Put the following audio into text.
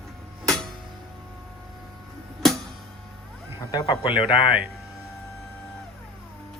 มอเตอร์ปรับกลเร็วได้